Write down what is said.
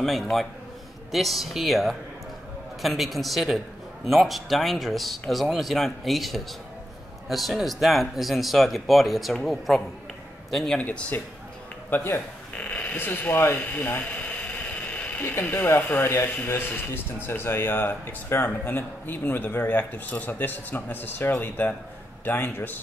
I mean? Like, this here can be considered not dangerous as long as you don't eat it. As soon as that is inside your body, it's a real problem. Then you're going to get sick. But yeah, this is why, you know, you can do alpha radiation versus distance as a experiment, and even with a very active source like this, it's not necessarily that dangerous.